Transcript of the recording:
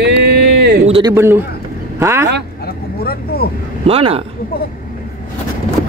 Oh, jadi benuh. Hah? Ada kuburan tuh. Mana?